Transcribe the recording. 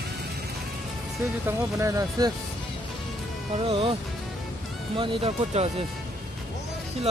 Statue dangor banai na ase. Aro moikhan eta kot ja ase?